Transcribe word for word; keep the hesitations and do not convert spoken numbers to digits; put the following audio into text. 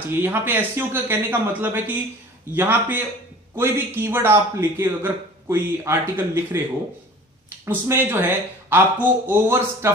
चाहिए। यहाँ पे S E O का कहने का मतलब है कि यहाँ पे कोई भी कीवर्ड आप लेके अगर कोई आर्टिकल लिख रहे हो, उसमें जो है आपको ओवर स्टफ।